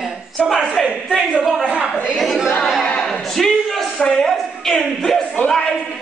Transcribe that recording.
Somebody say, things are going to happen. Things are going to happen. Jesus says, in this life,